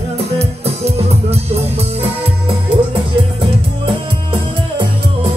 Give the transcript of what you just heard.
Por tanto mal, porque me muero.